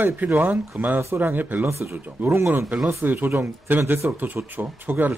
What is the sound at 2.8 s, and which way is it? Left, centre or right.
Speech, right.